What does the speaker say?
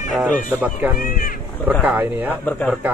Terus. Dapatkan berkah ini ya. Berkah.